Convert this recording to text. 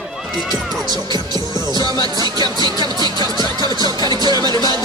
드라마틱함 틱함 틱함 척하면 척하니 결말을.